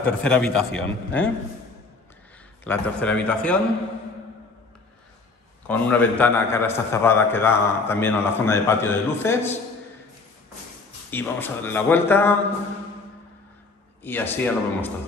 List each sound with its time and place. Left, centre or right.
0.0 s a man's voice: centre
2.6 s a man's voice: centre
5.7 s a man's voice: centre
11.1 s a man's voice: centre
14.0 s a man's voice: centre